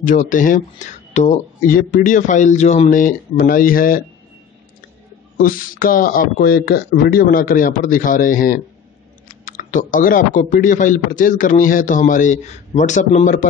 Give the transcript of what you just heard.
जो होते हैं। तो ये PDF file जो हमने बनाई है उसका आपको एक वीडियो बनाकर यहाँ पर दिखा रहे हैं। तो अगर आपको PDF file purchase करनी है तो हमारे व्हाट्सएप नंबर पर।